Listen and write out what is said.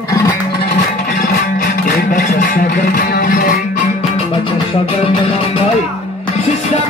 ای بچه شاگرد نامای، بچه شاگرد نامای.